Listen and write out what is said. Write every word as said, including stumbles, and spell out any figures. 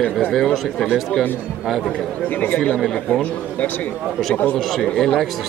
Βεβαίως εκτελέστηκαν άδικα. Οφείλαμε λοιπόν, ως απόδοση ελάχιστης